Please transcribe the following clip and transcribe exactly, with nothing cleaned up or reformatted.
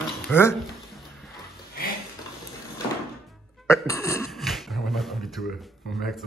Hä? Man hat Abitur. Man merkt es.